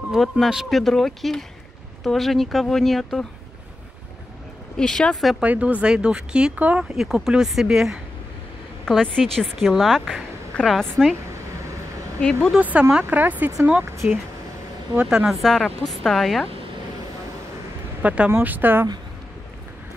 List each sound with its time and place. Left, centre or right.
0.1 s a woman's voice: centre
4.7 s speech: centre
5.4 s speech: centre
6.8 s a woman's voice: centre
8.8 s a woman's voice: centre
12.5 s speech: centre
15.0 s a woman's voice: centre
18.0 s speech: centre